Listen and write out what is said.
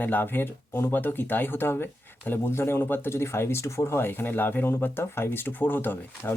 লাভের অনুপাতও কি তাই হতে হবে। তাহলে মূলধনের অনুপাতটা যদি 5:4 হয়, এখানে লাভের অনুপাতটাও 5:4 হতে হবে। তাহলে।